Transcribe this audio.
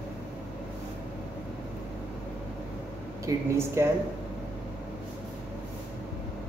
Kidney scan.